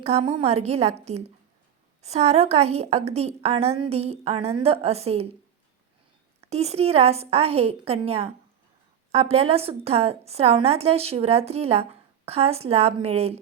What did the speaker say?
कामं मार्गी लागतील. सारं काही अगदी आनंदी आनंद असेल. तिसरी रास आहे कन्या. आपल्यालासुद्धा श्रावणातल्या शिवरात्रीला खास लाभ मिळेल.